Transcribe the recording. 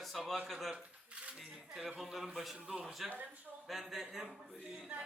Sabaha kadar telefonların başında olacak. Ben de hem